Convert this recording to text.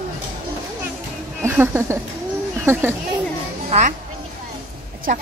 Ha? Tsaka.